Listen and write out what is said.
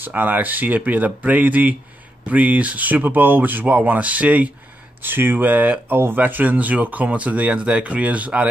And I see it being a Brady Brees Super Bowl, which is what I want to see. Two old veterans who are coming to the end of their careers at